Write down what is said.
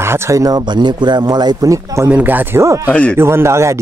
भएको छैन भन्ने कुरा मलाई पनि कमेन्ट गएको थियो योभन्दा अगाडि।